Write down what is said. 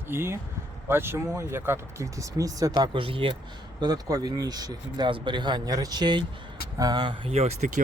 І бачимо, яка тут кількість місця. Також є додаткові ніші для зберігання речей. Є ось такі.